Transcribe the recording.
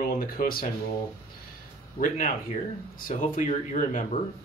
Rule and the cosine rule written out here. So hopefully you remember.